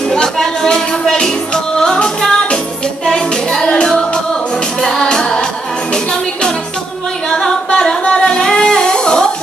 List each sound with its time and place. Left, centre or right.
0.1 s music: centre
7.2 s singing: centre